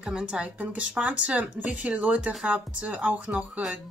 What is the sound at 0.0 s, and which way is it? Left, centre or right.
A woman's voice, centre.